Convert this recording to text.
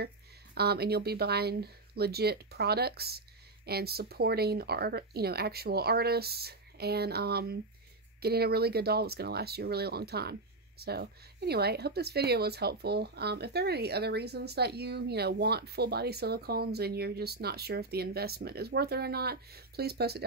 And you'll be buying legit products and supporting art, you know, actual artists, and getting a really good doll that's going to last you a really long time. So anyway, I hope this video was helpful. If there are any other reasons that you know, want full body silicones and you're just not sure if the investment is worth it or not, please post it down.